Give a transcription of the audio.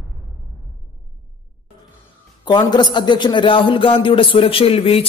കോൺഗ്രസ് അധ്യക്ഷൻ രാഹുൽ ഗാന്ധിയുടെ സുരക്ഷയിൽ വീഴ്ച.